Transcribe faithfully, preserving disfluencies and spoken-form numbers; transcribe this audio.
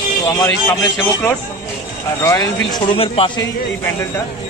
তো আমার এই সামনে সেবক রোড আর রয়্যাল এনফিল্ড শোরুমের পাশেই এই প্যান্ডেলটা।